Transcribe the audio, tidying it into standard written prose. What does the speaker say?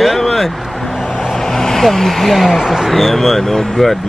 Yeah, man. Yeah, man. Oh, God.